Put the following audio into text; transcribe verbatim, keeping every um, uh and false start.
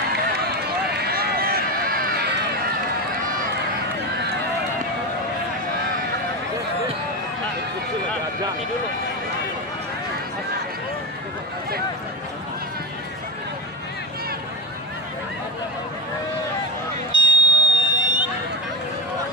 Dulu.